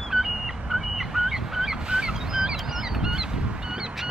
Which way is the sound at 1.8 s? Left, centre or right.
Right.